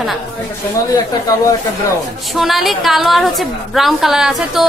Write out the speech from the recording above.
না, সোনালী, একটা কালো আর একটা ব্রাউন। সোনালী, কালো আর হচ্ছে ব্রাউন কালার আছে। তো।